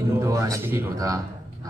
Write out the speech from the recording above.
인도하시리로다.